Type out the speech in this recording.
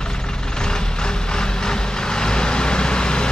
(no speech)